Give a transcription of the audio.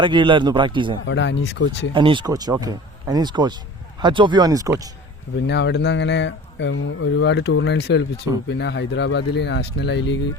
ആരുടെ കീഴിലായിരുന്നു പ്രാക്ടീസ്? അവിടെ Anees coach. Anees coach, okay. Anees coach, hats off you Anees coach. പിന്നെ അവിടുന്ന് അങ്ങനെ ഒരുപാട് ടൂർണമെന്റ്സ് കളിപ്പിച്ചു. പിന്നെ ഹൈദരാബാദിൽ national I league.